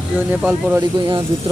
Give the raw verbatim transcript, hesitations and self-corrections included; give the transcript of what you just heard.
यो नेपाल प्रहरीको यहाँभित्र।